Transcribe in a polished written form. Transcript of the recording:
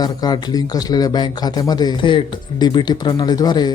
Card link असलेल्या bank खात्यामध्ये थेट डीबीटी प्रणालीद्वारे.